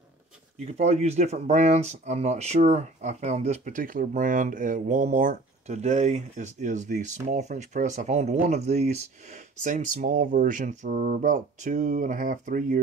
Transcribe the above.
You could probably use different brands. I'm not sure. I found this particular brand at Walmart today. Is the small French press. I've owned one of these, same small version, for about 2.5, 3 years.